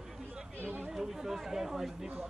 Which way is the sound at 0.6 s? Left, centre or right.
Right.